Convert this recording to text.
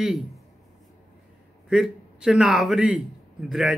फिर चनावरी दरेआ।